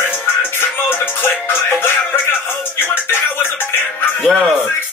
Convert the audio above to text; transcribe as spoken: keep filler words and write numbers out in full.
Trim off the clip. The way I break a hoe, you would think I was a pimp. Yeah.